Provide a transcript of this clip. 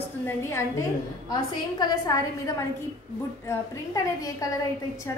వస్తుందండి. అంటే same colour sari మీద మనకి ప్రింట్ అనేది ఏ కలర్ అయితే ఇచ్చారో.